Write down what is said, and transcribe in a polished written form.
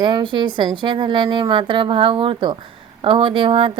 त्याविषयी संशय धरल्याने मात्र भाव उरतो. अहो देवा.